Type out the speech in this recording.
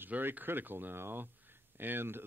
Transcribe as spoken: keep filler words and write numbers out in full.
Very critical now, and